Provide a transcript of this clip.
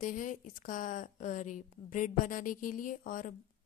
हैं इसका, अरे ब्रेड बनाने के लिए। और।